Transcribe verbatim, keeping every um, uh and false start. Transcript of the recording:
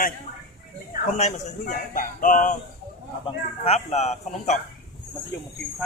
Hôm nay mình sẽ hướng dẫn các bạn đo bằng biện pháp là không đóng cọc. Mình sẽ dùng một kìm.